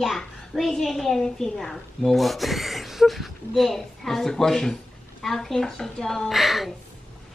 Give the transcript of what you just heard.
Yeah, raise your hand if you know. Know what? This. What's the question? How can she draw this?